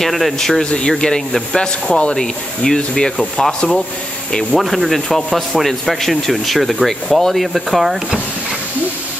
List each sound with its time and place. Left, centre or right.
0.0 s speech: centre
0.7 s speech: centre
4.6 s speech: centre